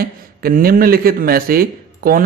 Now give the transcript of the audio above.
कि निम्नलिखित में से कौन